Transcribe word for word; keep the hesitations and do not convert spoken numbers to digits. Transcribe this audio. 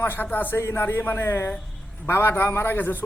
আমার সাথে আছে ইনারি, মানে বাবাটা মারা গেছে।